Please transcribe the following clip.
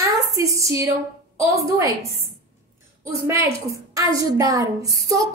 Assistiram os doentes. Os médicos ajudaram,